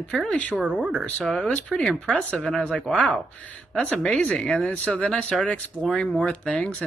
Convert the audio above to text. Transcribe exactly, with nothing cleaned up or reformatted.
Fairly short order. So it was pretty impressive. And I was like, wow, that's amazing. And then, so then I started exploring more things.